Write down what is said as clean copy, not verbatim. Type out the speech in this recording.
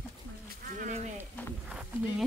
นี่